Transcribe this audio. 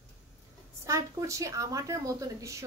Start করছি আমারটার মতন একটি।